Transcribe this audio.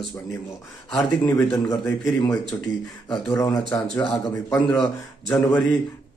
भन्ने म हार्दिक निवेदन गर्दै फेरि म एकचोटि दोहोऱ्याउन चाहन्छु, आगामी 15 जनवरी।